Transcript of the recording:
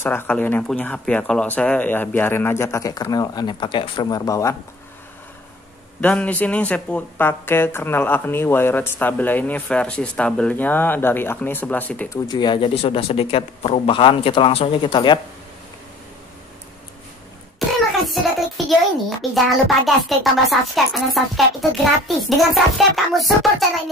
Serah kalian yang punya HP ya. Kalau saya ya biarin aja pakai kernel ini, pakai firmware bawaan. Dan di sini saya pakai kernel Agni Wired Stabil, ini versi stabilnya dari Agni 11.7 ya. Jadi sudah sedikit perubahan. Kita langsung aja kita lihat. Terima kasih sudah klik video ini. Tapi jangan lupa guys, klik tombol subscribe, karena subscribe itu gratis. Dengan subscribe kamu support channel ini.